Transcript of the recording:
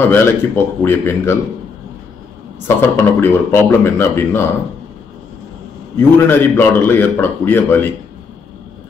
வேலைக்கு போகக்கூடிய பெண்கள் சஃபர் பண்ணக்கூடிய ஒரு ப்ராப்ளம் என்ன அப்படின்னா, யூரினரி பிளாடரில் ஏற்படக்கூடிய வலி.